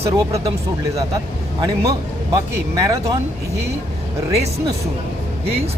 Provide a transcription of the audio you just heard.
सर्वप्रथम सोडले जातात आणि मग बाकी मॅरेथॉन ही रेस नसून ही.